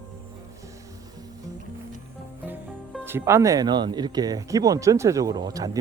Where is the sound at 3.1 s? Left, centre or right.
Centre.